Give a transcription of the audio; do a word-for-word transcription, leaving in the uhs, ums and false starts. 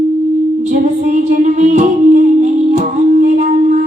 जब से जन्मे कन्हैया।